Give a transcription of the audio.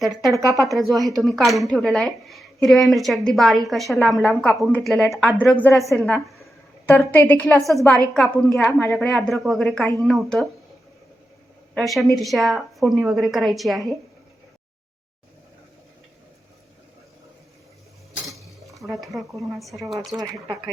तर तडका पात्र जो आहे तो मी काढून ठेवलेला आहे. हिरव्या मिरच्या अगदी बारीक अशा लांब लांब कापून घेतलेल्या आहेत. अद्रक जर असेल ना तर ते देखील असंच बारीक कापून घ्या. माझ्याकडे अद्रक वगैरे काही नव्हतं. अशा मिरच्या फोडणी वगैरे करायची आहे. थोडा थोडा करून असा रवा जो आहे टाकायचा.